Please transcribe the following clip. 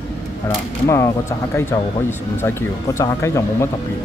係啦，咁啊個炸雞就可以唔使叫，個炸雞就冇乜特別。